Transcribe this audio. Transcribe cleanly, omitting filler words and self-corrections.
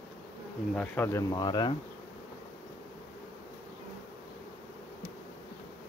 Fiind așa de mare.